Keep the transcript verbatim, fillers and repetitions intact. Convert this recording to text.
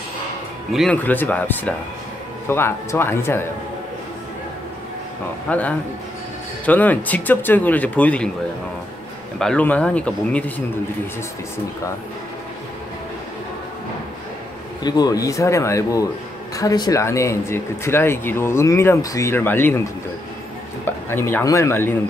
우리는 그러지 맙시다. 저거, 저거 아니잖아요. 어, 한, 한, 저는 직접적으로 이제 보여드린 거예요. 어, 말로만 하니까 못 믿으시는 분들이 계실 수도 있으니까. 그리고 이 사례 말고 탈의실 안에 이제 그 드라이기로 은밀한 부위를 말리는 분들, 아니면 양말 말리는